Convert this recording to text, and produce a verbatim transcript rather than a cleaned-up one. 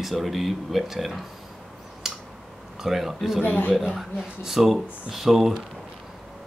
It's already wet and correct or not? It's already Mm, yeah, yeah, wet ah. yeah, yeah, he So so.